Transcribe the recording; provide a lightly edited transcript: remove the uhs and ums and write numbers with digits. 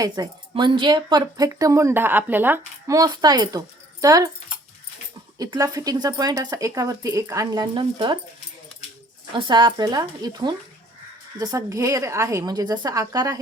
आहे, म्हणजे परफेक्ट मुंढा आपल्याला मोजता येतो. तर इथला फिटिंगचा पॉईंट असा एकावरती एक आणल्यानंतर असा आपल्याला इथून जसा घेर आहे, म्हणजे जसा आकार आहे.